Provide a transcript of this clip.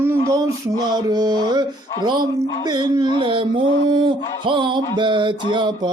Dostları Rabbinle muhabbet yapar.